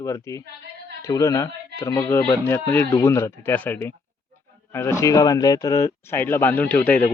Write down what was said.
वरती ठेवलं ना तर मग बरणी आतमध्ये डुबून राहते त्यासाठी. आणि रशी का बांधलं आहे तर साईडला बांधून ठेवता येतं.